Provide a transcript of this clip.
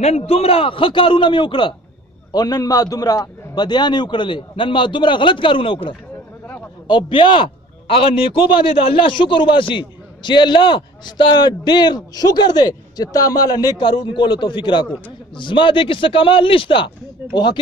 نن دومره ښه کارونه مې وکړه او نن ما دومره بدیانې وکړلې، نن ما دومره غلط کارونه وکړه، او بیا هغه نیکو باندې د الله شکر وباسي چې الله ستا ډیر شکر دی چې تا مال نیک کارونه کولو توفیق راکو، زما دې کې څه کمال نشته. او.